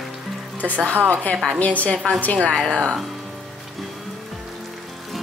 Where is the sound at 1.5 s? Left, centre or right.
Left.